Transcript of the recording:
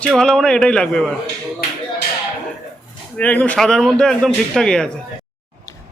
সবচেয়ে ভালো মনে হয় এটাই লাগবে এবার। একদম সাদার মধ্যে একদম ঠিকঠাকই আছে।